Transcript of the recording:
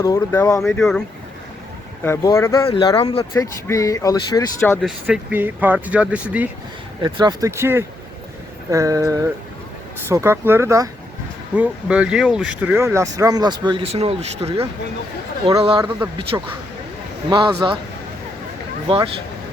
Doğru devam ediyorum. Bu arada La Rambla tek bir alışveriş caddesi, tek bir parti caddesi değil. Etraftaki sokakları da bu bölgeyi oluşturuyor. Las Ramblas bölgesini oluşturuyor. Oralarda da birçok mağaza var.